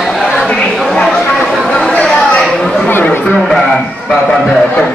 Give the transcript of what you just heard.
Quý ông bà và toàn thể cộng.